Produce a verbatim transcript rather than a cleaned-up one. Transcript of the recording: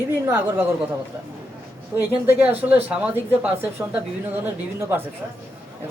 বিভিন্ন আগর বাগর কথাবার্তা। তো এখান থেকে আসলে সামাজিক যে পারসেপশনটা, বিভিন্ন ধরনের বিভিন্ন পারসেপশন।